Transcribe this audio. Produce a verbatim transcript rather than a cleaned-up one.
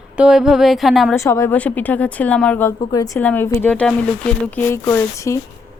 তো এভাবে এখানে আমরা সবাই বসে পিঠা খাচ্ছিলাম আর গল্প করেছিলাম। এই ভিডিওটা আমি লুকিয়ে লুকিয়েই করেছি।